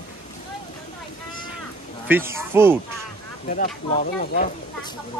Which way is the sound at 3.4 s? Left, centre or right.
Left.